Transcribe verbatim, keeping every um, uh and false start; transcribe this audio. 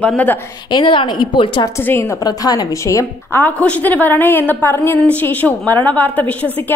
വന്നത് എന്നതാണ് ഇപ്പോൾ ചർച്ച ചെയ്യുന്ന പ്രധാന വിഷയം. ആഘോഷത്തിന് വരണേ എന്ന് പറഞ്ഞതിന് ശേഷവും മരണവാർത്ത വിശ്വസിക്കാൻ